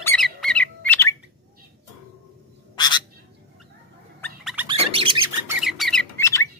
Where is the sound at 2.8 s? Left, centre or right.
Centre.